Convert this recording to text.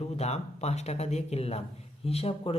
দাম 5 টাকা দিয়ে কিনলাম। হিসাব করে।